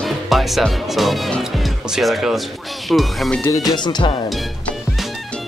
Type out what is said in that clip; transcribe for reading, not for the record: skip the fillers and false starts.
By 7, so we'll see how that goes. Ooh, and we did it just in time.